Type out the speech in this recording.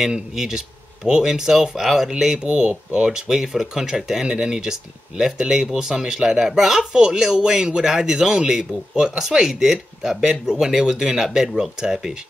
And he just bought himself out of the label, or just waited for the contract to end and then he just left the label or something like that. Bro, I thought Lil Wayne would have had his own label. Or I swear he did. That Bedrock, when they was doing that Bedrock type ish.